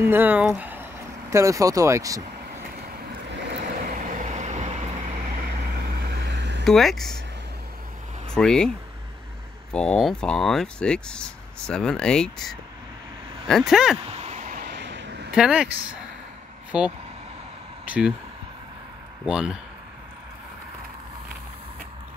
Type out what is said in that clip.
Now, telephoto action. 2x, 3, 4, 5, 6, 7, 8, and 10. 10x. 4, 2, 1.